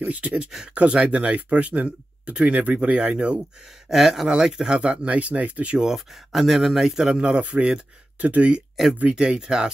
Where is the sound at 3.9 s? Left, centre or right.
Centre; by 5.7 s right.